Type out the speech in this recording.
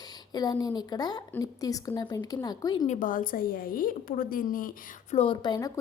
ఇలా నేను ఇక్కడ నిప్ తీసుకున్న పిండికి నాకు ఇన్ని బాల్స్ అయ్యాయి. ఇప్పుడు దీన్ని ఫ్లోర్ పైన.